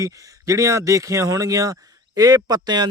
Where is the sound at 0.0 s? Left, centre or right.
Centre.